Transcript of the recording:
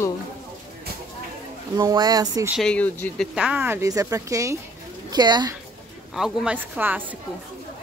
Não é assim cheio de detalhes, é para quem quer algo mais clássico.